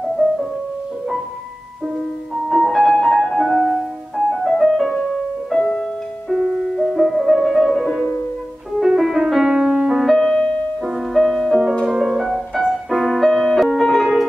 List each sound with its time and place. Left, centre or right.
2.4 s music: centre
5.6 s music: centre
6.2 s music: centre
10.0 s music: centre
12.0 s music: centre